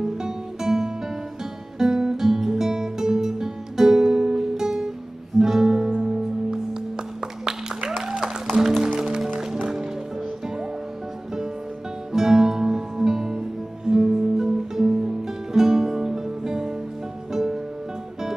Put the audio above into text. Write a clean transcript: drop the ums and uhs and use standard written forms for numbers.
(no speech)